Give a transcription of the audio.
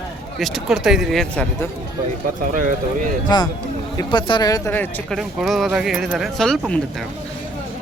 ಎಷ್ಟು ಕೊಡ್ತಾ ಇದ್ದೀರಿ ಏನು ಸರ್ ಇದು? 20,000 ಹೇಳ್ತಾವ್ರಿ. ಹಾಂ, 20,000 ಹೇಳ್ತಾರೆ, ಹೆಚ್ಚು ಕಡಿಮೆ ಕೊಡೋದಾಗಿ ಹೇಳಿದ್ದಾರೆ. ಸ್ವಲ್ಪ ಮುಂದಕ್ಕೆ ತಗೊಳ್ಳಿ.